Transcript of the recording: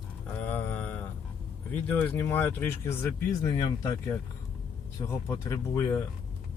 Відео знімаю трішки з запізненням, так як цього потребує.